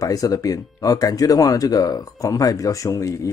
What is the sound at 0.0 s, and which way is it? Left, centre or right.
Speech, left.